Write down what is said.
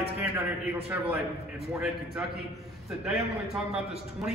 It's Cam down here at Eagle Chevrolet in Morehead, Kentucky. Today I'm going to be talking about this